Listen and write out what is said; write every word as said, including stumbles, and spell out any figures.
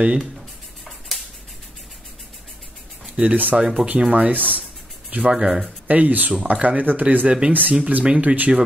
Aí ele sai um pouquinho mais devagar. É isso, a caneta três D é bem simples, bem intuitiva.